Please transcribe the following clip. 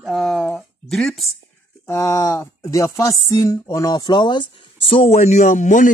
Thrips, they are first seen on our flowers. So when you are monitoring